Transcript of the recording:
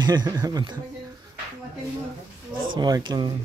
Semakin.